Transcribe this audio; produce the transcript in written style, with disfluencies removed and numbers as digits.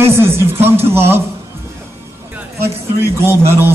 Faces you've come to love, like 3 gold medals.